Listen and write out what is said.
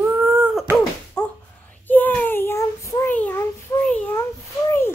Oh, oh, yay, I'm free, I'm free, I'm free.